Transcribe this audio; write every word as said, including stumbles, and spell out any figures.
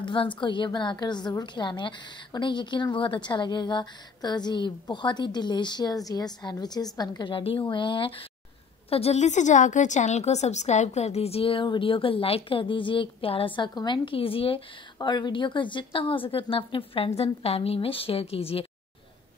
Once को ये बनाकर ज़रूर खिलाने हैं, उन्हें यकीनन बहुत अच्छा लगेगा। तो जी बहुत ही डिलीशियस ये सैंडविचेस बनकर रेडी हुए हैं। तो जल्दी से जाकर चैनल को सब्सक्राइब कर दीजिए और वीडियो को लाइक कर दीजिए, एक प्यारा सा कमेंट कीजिए और वीडियो को जितना हो सके उतना अपने friends and family में शेयर कीजिए।